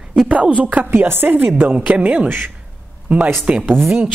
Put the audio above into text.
E para usucapir a servidão, que é menos, mais tempo, 20